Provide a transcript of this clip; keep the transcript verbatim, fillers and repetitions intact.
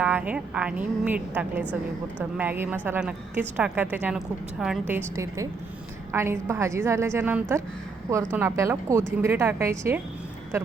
आहे आणि मीठ टाकले चवीपुरतं. मॅगी मसाला नक्कीच टाका, त्याच्यानं खूप छान टेस्ट येते. आणि भाजी झाल्याच्या नंतर वरतून आपल्याला कोथिंबीर टाकायची आहे. तर.